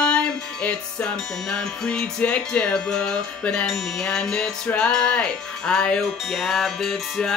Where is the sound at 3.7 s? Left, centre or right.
Centre.